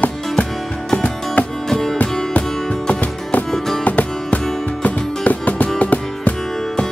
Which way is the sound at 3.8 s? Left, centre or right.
Left.